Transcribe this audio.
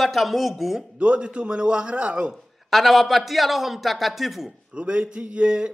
Hata Mungu Dodi tumane wahraaco. Anawapatia Roho Mtakatifu. Rubeytiye.